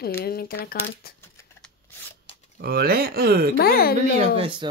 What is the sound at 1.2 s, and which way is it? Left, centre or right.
Shuffling cards, centre.